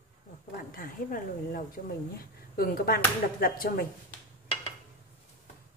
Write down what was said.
Rồi, các bạn thả hết vào nồi lẩu cho mình nhé. Gừng các bạn cũng đập dập cho mình.